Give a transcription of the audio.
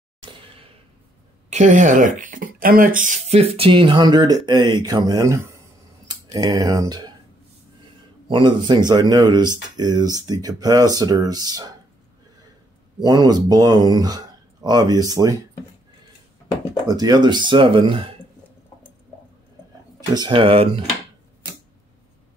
Okay, I had a MX1500A come in, and one of the things I noticed is the capacitors. One was blown, obviously, but the other seven just had